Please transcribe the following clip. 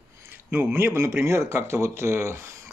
Ну, мне бы, например, как-то вот.